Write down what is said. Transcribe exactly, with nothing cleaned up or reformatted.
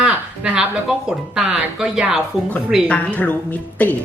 นะครับ แล้วก็ขนตาก็ยาวฟุ้งฟริ้ง ขนตาทะลุมิติ